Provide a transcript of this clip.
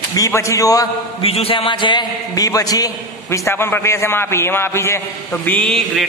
બી પછી જુઓ, બીજું શેમાં છે? બી પછી વિસ્થાપન પ્રક્રિયા શેમાં આપી? એમાં આપી છે. તો બી.